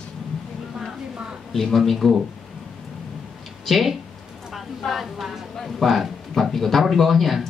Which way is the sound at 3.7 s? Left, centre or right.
Centre.